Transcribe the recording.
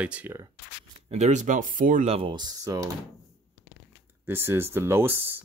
Here. And there is about 4 levels. So this is the lowest.